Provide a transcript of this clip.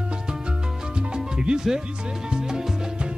Y dice.